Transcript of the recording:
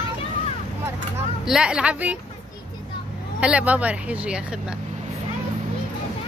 لا العبي. هلا بابا رح يجي ياخذنا.